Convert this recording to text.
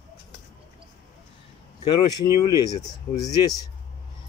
Короче, не влезет. Вот здесь.